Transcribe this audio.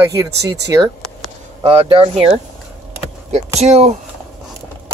Heated seats here. Down here, get two.